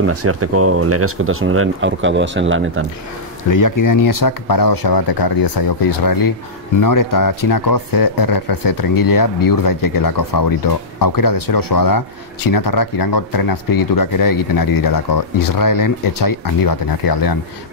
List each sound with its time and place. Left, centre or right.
0.0 s speech: right
3.4 s speech: left